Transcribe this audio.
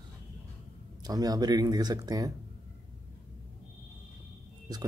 तो हम यहाँ पे रीडिंग देख सकते हैं। इसको।